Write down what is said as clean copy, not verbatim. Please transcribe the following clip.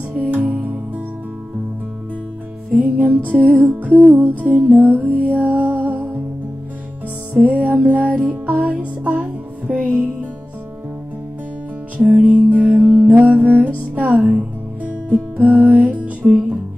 I think I'm too cool to know you. You say I'm like the ice I freeze, turning a nervous lie, big poetry.